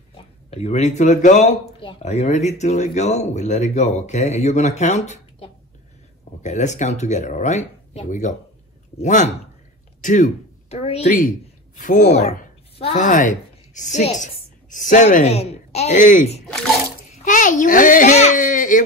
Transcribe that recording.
Yeah. Are you ready to let go? Yeah. Are you ready to let go? We let it go, okay? And you're gonna count? Yeah. Okay, let's count together, all right? Yeah. Here we go. 1, 2, 3, 3, 4, 5, 6, 7, 8. Hey, you went fast. It